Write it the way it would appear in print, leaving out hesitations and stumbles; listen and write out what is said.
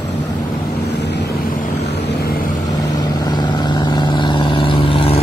(no speech)